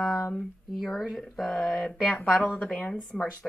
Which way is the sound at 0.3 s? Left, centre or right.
Centre.